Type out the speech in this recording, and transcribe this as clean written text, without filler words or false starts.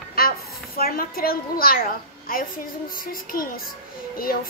A forma triangular, ó. Aí eu fiz uns risquinhos. E eu